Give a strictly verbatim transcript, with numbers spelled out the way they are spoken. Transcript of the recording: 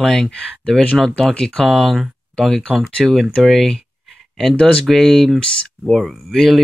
Playing the original Donkey Kong, Donkey Kong two and three, and those games were really